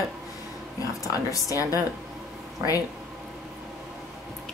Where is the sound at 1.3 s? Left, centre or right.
Left.